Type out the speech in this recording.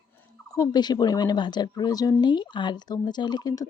খুব বেশি পরিমাণে ভাজার প্রয়োজন নেই। আর তোমরা চাইলে কিন্তু